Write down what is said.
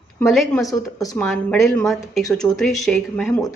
મલેક મસૂદ ઉસ્માન મળેલ મત 134, શેખ મહેમૂદ.